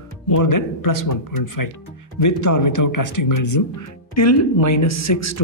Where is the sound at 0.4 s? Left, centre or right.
Left.